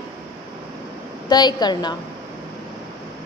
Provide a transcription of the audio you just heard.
तय करना।